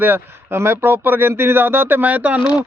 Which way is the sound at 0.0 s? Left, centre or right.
Right.